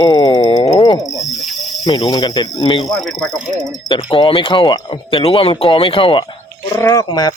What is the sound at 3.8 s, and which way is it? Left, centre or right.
Speech, left.